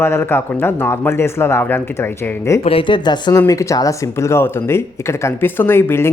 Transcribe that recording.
వారాలు కాకుండా నార్మల్ డేస్లో రావడానికి ట్రై చేయండి. ఇప్పుడైతే దర్శనం మీకు చాలా సింపుల్గా అవుతుంది. ఇక్కడ కనిపిస్తున్న ఈ బిల్డింగ్.